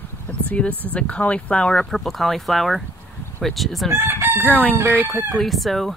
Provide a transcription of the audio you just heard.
Let's see, this is a cauliflower, a purple cauliflower, which isn't growing very quickly, so